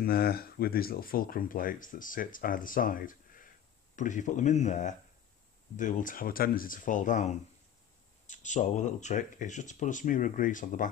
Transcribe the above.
In there with these little fulcrum plates that sit either side, but if you put them in there, they will have a tendency to fall down. So a little trick is just to put a smear of grease on the back.